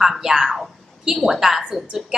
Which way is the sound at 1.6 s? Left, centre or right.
Right.